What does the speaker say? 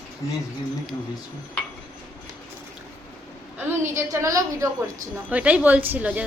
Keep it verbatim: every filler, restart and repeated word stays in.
Please give me two biscuit. আমি নিজের চ্যানেলেও video করছি না। ওইটাই বলছিল যে।